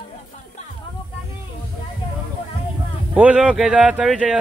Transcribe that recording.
Puso que ya esta bicha ya.